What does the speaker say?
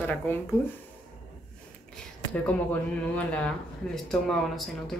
La compu. Estoy como con un nudo en el estómago, no sé, no tengo.